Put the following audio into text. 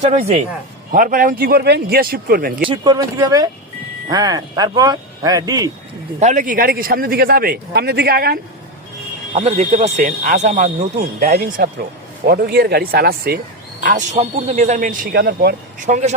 Start হয়েছে। হ্যাঁ। হওয়ার পর এখন কি করবেন? গিয়ার শিফট করবেন। গিয়ার শিফট করবেন কিভাবে? হ্যাঁ, তারপর হ্যাঁ ডি। তাহলে কি গাড়ি কি সামনের দিকে যাবে? সামনের দিকে আগান। আপনারা দেখতে পাচ্ছেন আজ আমার নতুন ড্রাইভিং ছাত্র অটো গিয়ার গাড়ি চালাচ্ছে। আজ সম্পূর্ণ মেজারমেন্ট শেখানোর পর সঙ্গে।